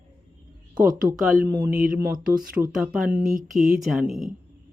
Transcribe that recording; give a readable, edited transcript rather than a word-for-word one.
কতকাল মনের মতো শ্রোতা পাননি কে জানে।